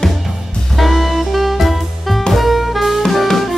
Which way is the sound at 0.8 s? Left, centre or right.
Centre.